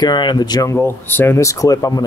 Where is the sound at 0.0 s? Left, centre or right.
Centre.